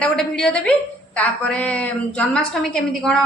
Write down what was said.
ଗୋଟେ ଭିଡ଼ିଓ ଦେବି। ତାପରେ ଜନ୍ମାଷ୍ଟମୀ କେମିତି କ'ଣ।